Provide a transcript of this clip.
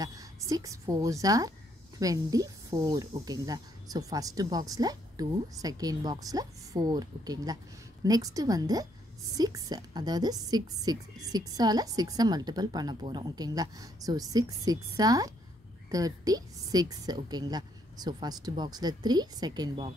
6 4s are 24, ஓகேங்களா? So first பாக்ஸில் 2, second பாக்ஸில் 4, ஓகேங்களா? நெக்ஸ்ட்டு வந்து 6, அதாவது 6 6 6ஆல் 6ஐ மல்டிபிள் பண்ண போகிறோம், ஓகேங்களா? So 6 6 are 36, ஓகேங்களா? ஸோ ஃபஸ்ட்டு பாக்ஸில் 3, செகண்ட் பாக்ஸ்.